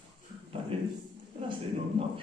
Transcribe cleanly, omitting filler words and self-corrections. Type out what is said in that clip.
Pare, lasă, nu, n-au.